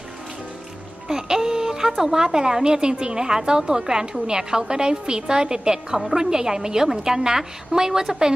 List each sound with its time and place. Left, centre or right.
1.0 s speech: centre
2.2 s a woman's voice: right